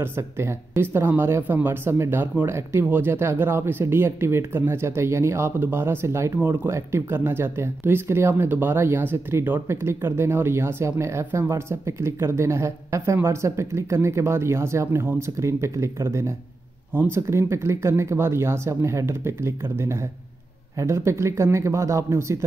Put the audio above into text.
कर सकते हैं। इस तरह हमारे FM WhatsApp में dark mode active हो जाता है। अगर आप इसे डीएक्टिवेट करना चाहते हैं, यानी आप दोबारा से लाइट मोड को एक्टिव करना चाहते हैं, तो इसके लिए आपने दोबारा यहाँ से 3 डॉट पे क्लिक कर देना है और यहाँ से आपने FM WhatsApp पे क्लिक कर देना है। FM WhatsApp पे क्लिक करने के बाद यहाँ से आपने होम स्क्रीन पे क्लिक कर देना है। होम स्क्रीन पे क्लिक करने के बाद यहाँ से आपने हेडर पे क्लिक कर देना है। हेडर पे क्लिक करने के बाद आपने उसी तरह।